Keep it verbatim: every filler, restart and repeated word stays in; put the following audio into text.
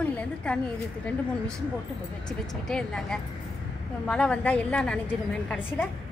தண்ணி இது ரெண்டு மூணு மிஷின் போட்டு வச்சு வச்சுக்கிட்டே இருந்தாங்க. மழை வந்தால் எல்லாம் நனைஞ்சிருமேன்னு கடைசியில்.